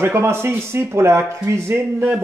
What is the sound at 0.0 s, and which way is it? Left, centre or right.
Speech, right.